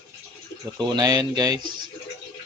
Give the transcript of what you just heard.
Luto na yan, guys.